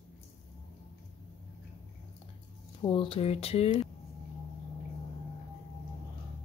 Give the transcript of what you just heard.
Pull through 2.